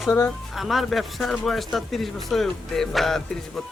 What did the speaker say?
আমার ব্যবসার বয়সটা 30 বছরের উপরে বা 30।